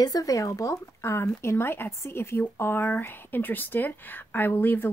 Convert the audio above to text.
Is available in my Etsy if you are interested. I will leave the